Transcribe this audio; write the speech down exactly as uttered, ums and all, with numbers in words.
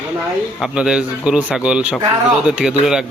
আপনাদের গরু ছাগল সব কিছু রোদের থেকে দূরে রাখবেন।